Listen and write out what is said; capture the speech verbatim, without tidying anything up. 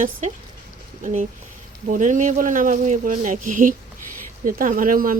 আছে, মানে বোনের মেয়ে বলেন আমার মেয়ে বলেন একই, যেহেতু আমারও মা।